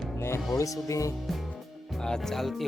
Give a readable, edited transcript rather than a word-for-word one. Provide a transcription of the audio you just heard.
ને હોળી સુધી આ ચાલતી.